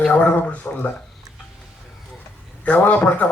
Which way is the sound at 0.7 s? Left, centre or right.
Left.